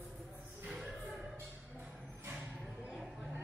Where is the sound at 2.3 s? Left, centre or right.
Right.